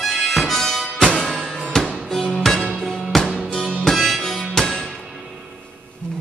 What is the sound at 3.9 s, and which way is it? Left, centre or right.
Harmonica, centre.